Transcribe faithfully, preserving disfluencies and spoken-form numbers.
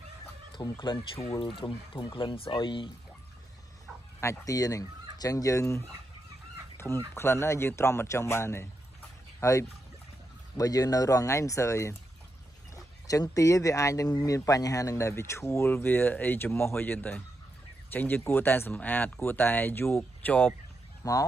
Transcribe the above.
ធំក្លិនឆួល ធំក្លិនស្អុយអាចទាហ្នឹង។ អញ្ចឹងយើងធំក្លិនហើយ យើងទ្រាំអត់ចង់បានទេ ហើយបើយើងនៅរាល់ថ្ងៃមិនសូវអី អញ្ចឹងទាវាអាចនឹងមានបញ្ហានឹងដែរ វាឆួលវាអីច្រមុះអីចឹងទៅ។ អញ្ចឹងយើងគួរតែសម្អាត គួរតែយកចបមក។